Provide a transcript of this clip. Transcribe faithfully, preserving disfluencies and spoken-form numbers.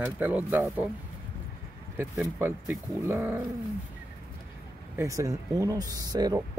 Los datos. Este en particular es en uno cero.